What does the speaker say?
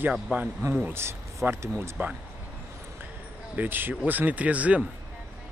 Ia bani mulți, foarte mulți bani. Deci o să ne trezim.